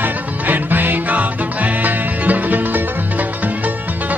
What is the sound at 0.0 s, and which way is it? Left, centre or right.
Music, right.